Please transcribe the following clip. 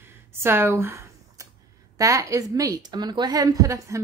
So that is meat. I'm going to go ahead and put up the